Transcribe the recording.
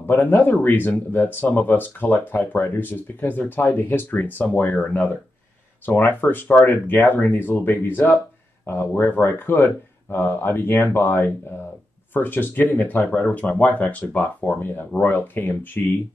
But another reason that some of us collect typewriters is because they're tied to history in some way or another. So when I first started gathering these little babies up wherever I could, I began by first just getting a typewriter, which my wife actually bought for me, a Royal KMG.